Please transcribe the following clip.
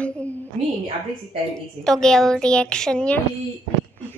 Mi abri si TNI sih. Toggle reactionnya.